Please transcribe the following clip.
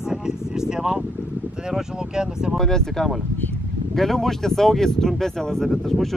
Išsiemam treniruočių lauke, nusiemam pamesti kamuolio. Galiu mušti saugiai su trumpesnė lazda, bet aš mušiu.